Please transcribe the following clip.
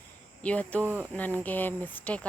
ಇವತ್ತು ನನಗೆ ಮಿಸ್ಟೇಕ್.